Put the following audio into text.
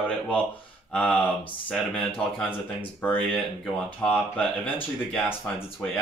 it? Well, sediment, all kinds of things bury it and go on top, but eventually the gas finds its way